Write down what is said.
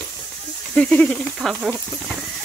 바보.